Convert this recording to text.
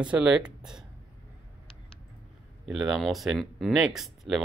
Select y le damos en Next. Le